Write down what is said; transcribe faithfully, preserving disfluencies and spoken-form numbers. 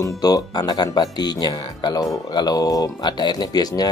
Untuk anakan padinya. Kalau kalau ada airnya biasanya.